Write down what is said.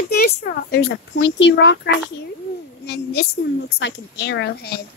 This rock. There's a pointy rock right here, and then this one looks like an arrowhead.